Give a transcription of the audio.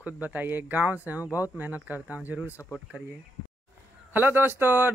खुद बताइए, गांव से हूँ, बहुत मेहनत करता हूँ, ज़रूर सपोर्ट करिए। हेलो दोस्तों।